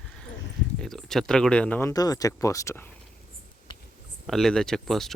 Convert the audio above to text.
ಇದು ಛತ್ರಗುಡಿ ಅನ್ನೋ ಒಂದು ಚೆಕ್ ಪೋಸ್ಟ್, ಅಲ್ಲಿದೆ ಚೆಕ್ ಪೋಸ್ಟು.